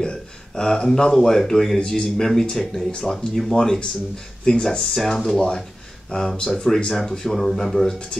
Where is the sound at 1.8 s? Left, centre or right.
Left.